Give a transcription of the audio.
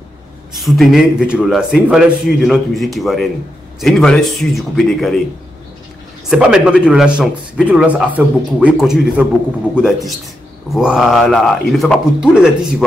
Soutenez Vetcho Lola. C'est une valeur sûre de notre musique ivoirienne. C'est une valeur sûre du coupé décalé. C'est pas maintenant Vetcho Lola chante. Vetcho Lola a fait beaucoup et continue de faire beaucoup pour beaucoup d'artistes. Voilà. Il ne le fait pas pour tous les artistes ivoiriens.